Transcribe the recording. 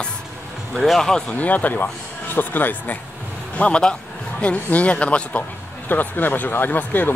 ウェアハウスの2あたりは人少ないですね。まあまだ、ね、賑やかな場所と人が少ない場所がありますけれども。